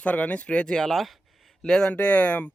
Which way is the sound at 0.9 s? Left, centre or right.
Centre.